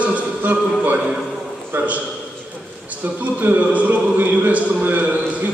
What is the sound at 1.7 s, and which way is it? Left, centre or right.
Speech, right.